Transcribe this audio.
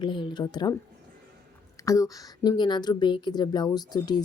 ಹೇಳಿರೋ ಥರ ಅದು ನಿಮಗೇನಾದರೂ ಬೇಕಿದ್ದರೆ ಬ್ಲೌಸ್ದು.